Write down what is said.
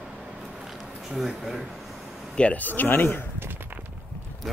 Which one do you like better? Get us, Johnny.